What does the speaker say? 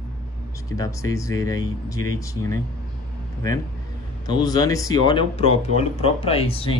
Acho que dá pra vocês verem aí direitinho, né? Tá vendo? Então usando esse óleo é o próprio, óleo próprio pra isso, gente.